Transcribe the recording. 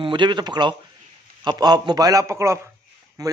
मुझे भी तो पकड़ाओ। आप मोबाइल आप पकड़ो आप।